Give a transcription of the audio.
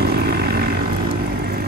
(no speech)